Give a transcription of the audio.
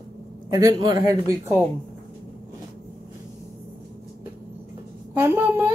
I didn't want her to be cold. Hi, Mama.